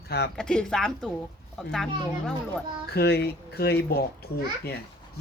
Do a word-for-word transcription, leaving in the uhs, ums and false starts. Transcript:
ครับ ก็ถือสามตัวออกสามตัวเล่าโลด เคยเคยบอกถูกเนี่ย